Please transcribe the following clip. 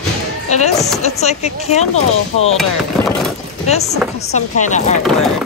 It is, it's like a candle holder. This is some kind of artwork.